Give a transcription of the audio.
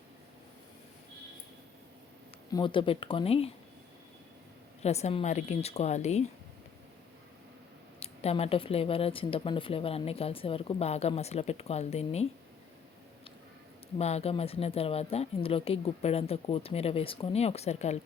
మూత పెట్టుకొని రసం మరిగించుకోవాలి. టమాటో ఫ్లేవర్, చింతపండు ఫ్లేవర్ అన్నీ కలిసే వరకు బాగా మసల పెట్టుకోవాలి దీన్ని. బాగా మసిలిన తర్వాత ఇందులోకి గుప్పెడంత కొత్తిమీర వేసుకొని ఒకసారి కలిపి.